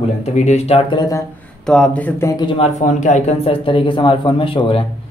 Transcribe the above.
भूलें। तो video start कर लेते हैं। तो आप देख सकते हैं कि जो हमारे फ़ोन के आइकन है इस तरीके से हमारे फ़ोन में शो हो रहे हैं।